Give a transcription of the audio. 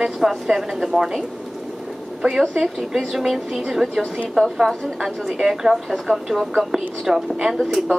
Minutes past 7 in the morning. For your safety, please remain seated with your seatbelt fastened until the aircraft has come to a complete stop and the seatbelt